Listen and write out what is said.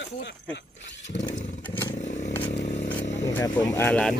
นี่ครับผมอาหลาน